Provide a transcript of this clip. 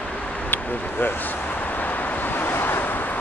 Look at this.